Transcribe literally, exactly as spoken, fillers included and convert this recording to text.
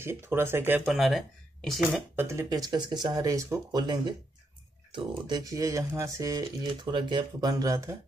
देखिए थोड़ा सा गैप बना रहे हैं, इसी में पतले पेचकस के सहारे इसको खोलेंगे। तो देखिए यहाँ से ये थोड़ा गैप बन रहा था।